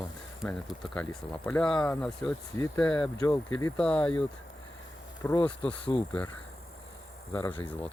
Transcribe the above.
У мене тут така лісова поляна, все цвіте, бджолки літають. Просто супер. Зараз вже й золото.